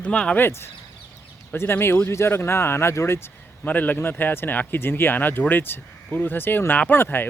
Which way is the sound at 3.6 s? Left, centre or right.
Left.